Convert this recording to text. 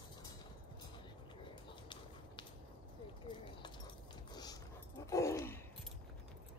Good girl. Good girl.